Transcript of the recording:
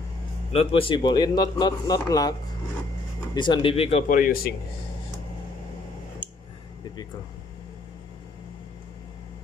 Not possible. It not lock. This one difficult for using. Difficult.